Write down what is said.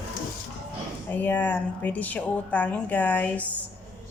Ayan, pwede siya utangin, guys.